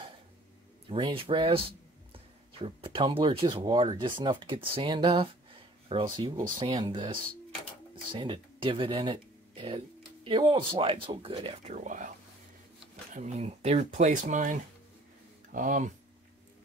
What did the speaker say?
Range brass through a tumbler, just water, just enough to get the sand off, or else you will sand this, sand a divot in it, and it won't slide so good after a while. I mean, they replaced mine.